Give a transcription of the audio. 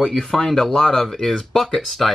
What you find a lot of is bucket style.